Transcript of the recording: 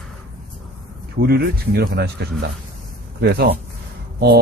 교류를 직류로 변환시켜준다. 그래서